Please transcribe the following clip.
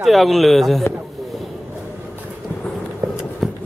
আগুন লেগেছে।